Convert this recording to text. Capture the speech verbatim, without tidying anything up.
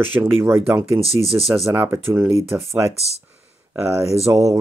Christian Leroy Duncan sees this as an opportunity to flex uh, his all.